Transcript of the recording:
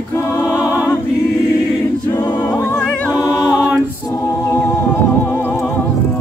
Come in joy and sorrow.